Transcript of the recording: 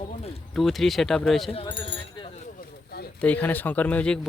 2-3 set রয়েছে। তো এইখানে শঙ্কর মিউজিক।